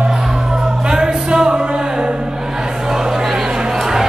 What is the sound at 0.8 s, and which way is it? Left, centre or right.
Music, centre.